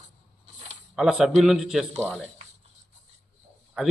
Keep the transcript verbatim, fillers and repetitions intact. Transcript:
వాళ్ళ సభ్యుల నుంచి చేసుకోవాలి. అది.